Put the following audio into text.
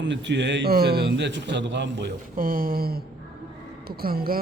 뒤에 있어야 되는데 죽자도가 안 보여. 북한강.